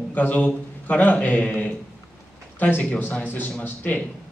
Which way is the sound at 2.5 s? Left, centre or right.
Left.